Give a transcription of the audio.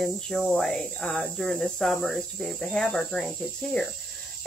Enjoy during the summer is to be able to have our grandkids here.